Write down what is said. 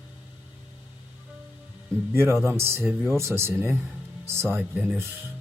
Bir adam seviyorsa seni sahiplenir.